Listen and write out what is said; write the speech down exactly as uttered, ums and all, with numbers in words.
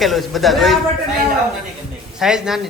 છે બધા જોઈ. સાઈઝ નાની.